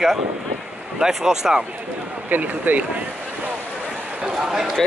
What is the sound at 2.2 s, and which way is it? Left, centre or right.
Speech, right.